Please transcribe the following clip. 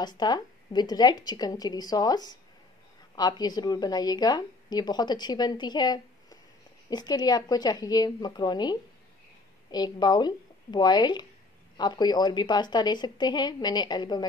Pasta with red chicken chilli sauce. आप ये ज़रूर बनाइएगा, ये बहुत अच्छी बनती है। इसके लिए आपको चाहिए मकरोनी, एक बाउल बॉयल्ड। आप कोई और भी पास्ता ले सकते हैं। मैंने एल्बो।